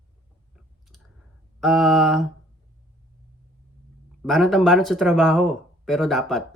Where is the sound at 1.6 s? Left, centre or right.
Centre.